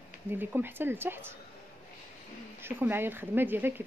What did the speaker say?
ندير لكم حتى لتحت، شوفوا معايا الخدمة ديالها. كيف.